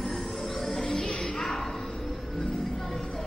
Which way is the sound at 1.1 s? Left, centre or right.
Left.